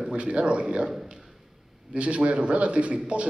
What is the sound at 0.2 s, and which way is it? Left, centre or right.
Speech, right.